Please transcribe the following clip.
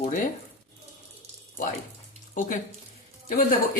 করে পাই। ওকে, এবার দেখো।